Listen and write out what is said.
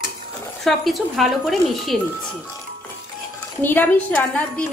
সব কিছু ভালো করে মিশিয়ে নিচ্ছি। নিরামিষ রান্নার দিন।